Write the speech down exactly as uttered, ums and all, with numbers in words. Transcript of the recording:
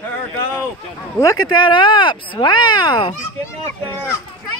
Her go. Look at that ups. Wow. She's getting up there.